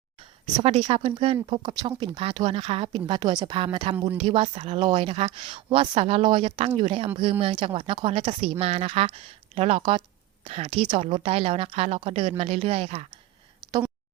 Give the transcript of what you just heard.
สวัสดีค่ะเพื่อนๆ พบกับช่องปิ่นพาทัวร์นะคะ ปิ่นพาทัวร์จะพามาทำบุญที่วัดสารลอยนะคะ วัดสารลอยจะตั้งอยู่ในอำเภอเมืองจังหวัดนครราชสีมานะคะ แล้วเราก็หาที่จอดรถได้แล้วนะคะ เราก็เดินมาเรื่อยๆค่ะ ตรง